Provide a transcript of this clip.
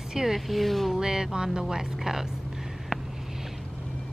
Too, if you live on the West Coast.